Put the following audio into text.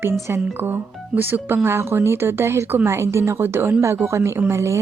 Pinsan ko. Busog pa nga ako nito dahil kumain din ako doon bago kami umalis.